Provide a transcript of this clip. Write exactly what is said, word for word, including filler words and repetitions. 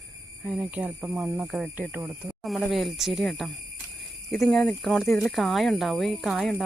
അതിനൊക്കെ അല്പം മണ്ണൊക്കെ വെട്ടിയിട്ട് കൊടുത്തു. നമ്മുടെ വേലിച്ചീരി കേട്ടോ. ഇതിങ്ങനെ നിൽക്കണോടത്ത് ഇതിൽ കായുണ്ടാവും. ഈ കായ ഉണ്ടാവും.